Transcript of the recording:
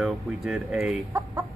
We did a